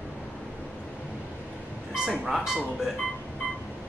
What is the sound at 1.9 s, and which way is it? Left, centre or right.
Speech, centre.